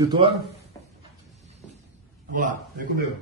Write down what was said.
Escritório. Vamos lá, vem comigo.